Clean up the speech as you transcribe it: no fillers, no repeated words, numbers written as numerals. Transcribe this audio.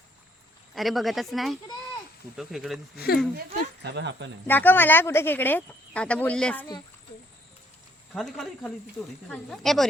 अरे, बघतच नाही. कुठं खेकडे दिसले? हा पण, हा पण आहे. दाखव मला कुठे खेकडे आहेत. आता बोलले असते. खाली खाली खाली, तिथं इथे. ए पोरी.